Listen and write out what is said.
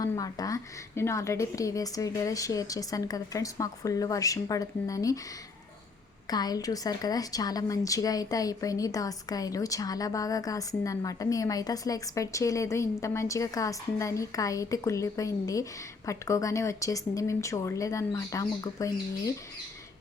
అనమాట. నేను already previous వీడియోలో షేర్ చేశాను కదా ఫ్రెండ్స్, మాకు ఫుల్ వర్షం పడుతుందని. కాయలు చూసారు కదా, చాలా మంచిగా అయితే అయిపోయినాయి దోసకాయలు. చాలా బాగా కాసిందనమాట. మేమైతే అసలు ఎక్స్పెక్ట్ చేయలేదు ఇంత మంచిగా కాస్తుందని. కాయ అయితే కుళ్ళిపోయింది, పట్టుకోగానే వచ్చేసింది. మేము చూడలేదన్నమాట, ముగ్గిపోయినాయి.